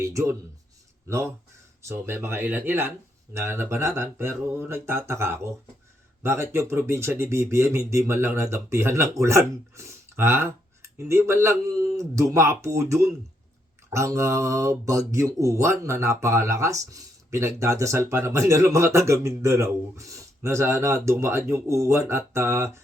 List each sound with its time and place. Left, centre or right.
0.0 s speech: right
3.3 s speech: right